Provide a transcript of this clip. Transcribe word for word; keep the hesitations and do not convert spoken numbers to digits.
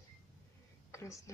Красная.